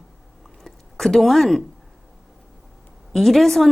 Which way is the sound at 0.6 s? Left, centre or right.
Centre.